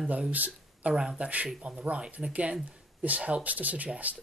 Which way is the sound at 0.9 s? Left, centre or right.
Centre.